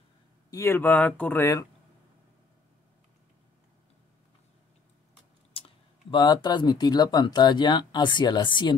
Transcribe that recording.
Y él va a correr, va a transmitir la pantalla hacia la